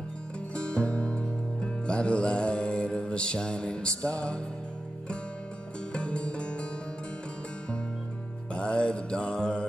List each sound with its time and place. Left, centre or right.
0.6 s music: centre
5.9 s music: centre
8.5 s mantra: centre